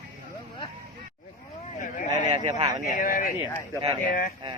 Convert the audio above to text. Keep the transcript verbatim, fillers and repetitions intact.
ไอ้เนี่ยเสื้อผ้ามันเนี่ย นี่เสื้อผ้า เออ